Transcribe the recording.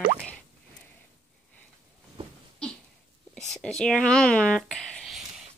This is your homework.